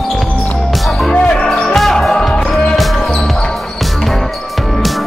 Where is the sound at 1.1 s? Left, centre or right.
Left.